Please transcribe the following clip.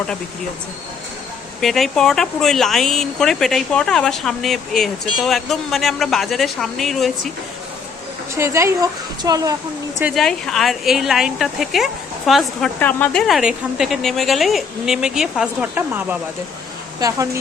পরোটা বিক্রি হচ্ছে, পেটাই পরোটা পুরো লাইন করে পেটাই পরোটা, আবার সামনে এ হচ্ছে। তো একদম মানে আমরা বাজারের সামনেই রয়েছি। সে যাই হোক, চলো এখন নিচে যাই। আর এই লাইনটা থেকে ফার্স্ট ঘরটা আমাদের, আর এখান থেকে নেমে গিয়ে ফার্স্ট ঘরটা মা বাবাদের। তো এখন।